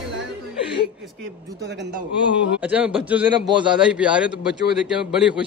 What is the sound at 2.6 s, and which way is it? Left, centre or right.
Speech, centre.